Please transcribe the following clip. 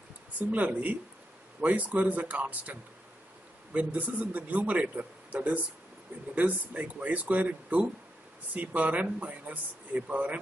Similarly, y square is a constant. When this is in the numerator, that is, when it is like y square into c power n minus a power n.